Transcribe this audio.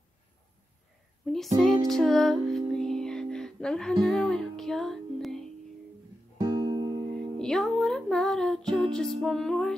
When you say that you love me, 난 하늘 위로 기어내. 영원한 말아줘 just one more.